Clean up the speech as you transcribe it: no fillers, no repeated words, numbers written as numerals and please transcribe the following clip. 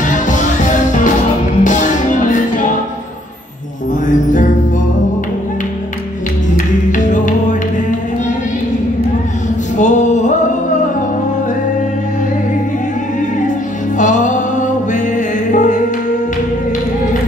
Wonderful is your name, always, always.